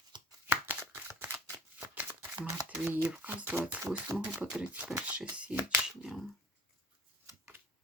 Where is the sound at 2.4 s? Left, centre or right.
Centre.